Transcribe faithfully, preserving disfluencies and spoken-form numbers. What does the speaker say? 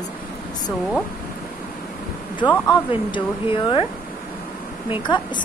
So draw a window here, make a